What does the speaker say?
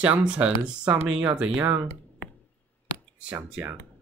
相乘，上面要怎样？相加。